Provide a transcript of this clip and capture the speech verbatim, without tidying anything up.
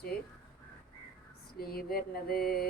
Sleeve വരുന്നത്.